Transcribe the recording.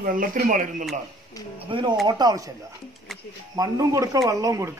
വെള്ളത്തിലും വളരുന്നുള്ളതാണ്. അപ്പൊ ഇതിന് ഓട്ടം ആവശ്യമില്ല. മണ്ണും കൊടുക്കുക, വെള്ളവും കൊടുക്കുക.